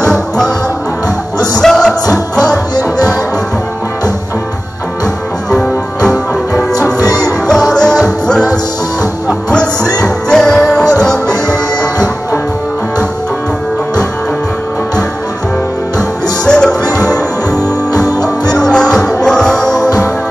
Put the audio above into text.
Upon Versace upon your neck, to be bought and press, pressing down on me. You said I've been around the world.